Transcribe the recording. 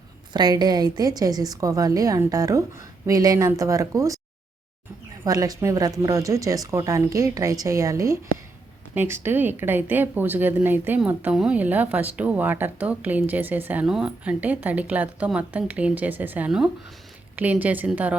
Friday అయితే చేసేసుకోవాలి అంటారు. వీలైనంత వరకు వరలక్ష్మి వ్రతం రోజు చేసుకోవటానికి ట్రై చేయాలి. నెక్స్ట్ ఇక్కడైతే పూజ గదిని అయితే మొత్తం ఇలా ఫస్ట్ వాటర్తో క్లీన్ చేసేసాను. అంటే తడి క్లాత్తో మొత్తం క్లీన్ చేసేసాను. క్లీన్ చేసిన తర్వాత.